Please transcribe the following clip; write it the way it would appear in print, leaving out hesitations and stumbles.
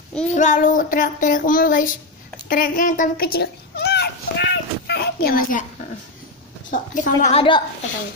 Selalu teriak-teriak mulu guys. Teriaknya tapi kecil. Ya Mas ya. Sama ada.